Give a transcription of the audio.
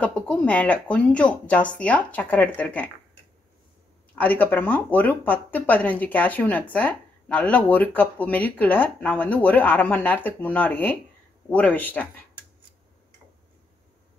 கப்புக்கும் மேலே கொஞ்சம் ஜாஸ்தியாக சர்க்கரை எடுத்திருக்கேன். அதுக்கப்புறமா ஒரு 10-15 கேஷ்யூ நட்ஸை நல்லா ஒரு கப்பு மில்கில் நான் வந்து ஒரு அரை மணி நேரத்துக்கு முன்னாடியே ஊற வச்சிட்டேன்.